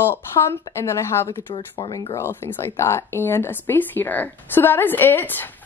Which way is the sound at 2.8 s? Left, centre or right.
Left.